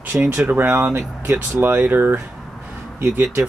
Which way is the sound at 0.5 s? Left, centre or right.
Right.